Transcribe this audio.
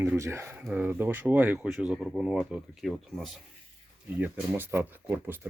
Друзі, до вашої уваги хочу запропонувати отакий от у нас є термостат, корпус.